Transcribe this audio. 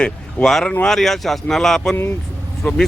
वारंवार या शासनाला आपण मी.